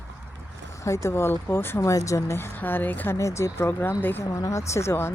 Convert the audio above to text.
হয়তো অল্প সময়ের জন্যে। আর এখানে যে প্রোগ্রাম দেখে মনে হচ্ছে যে।